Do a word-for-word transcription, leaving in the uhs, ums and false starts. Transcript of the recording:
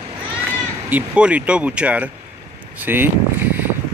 Hipólito Buchar, ¿sí?